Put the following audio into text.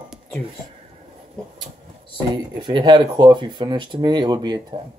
Juice. See, if it had a coffee finish to me, it would be a 10.